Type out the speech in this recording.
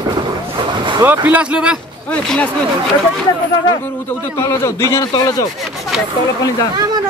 ओ पिलास ले बे। ए पिलास ले। उता तल जाऊ, दुईजना तल जाऊ, तल पनि जा।